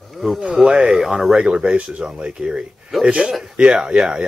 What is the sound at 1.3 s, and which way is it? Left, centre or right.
Speech, right.